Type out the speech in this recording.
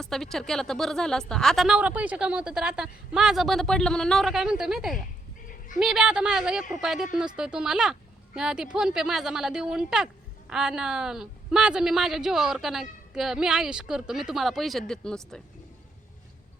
असता विचार केला तर बरं झालं असतं. आता नवरा पैसे कमवतो तर आता माझं बंद पडलं म्हणून नवरा काय म्हणतोय माहिती आहे का? मी बी आता माझा एक रुपया देत नसतोय तुम्हाला, ती फोन पे माझा मला देऊन टाक आणि माझं मी माझ्या जीवावर का नाही मी आयुष करतो, मी तुम्हाला पैसे देत नसतोय.